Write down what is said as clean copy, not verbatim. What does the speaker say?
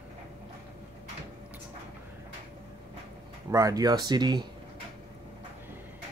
Radiosity.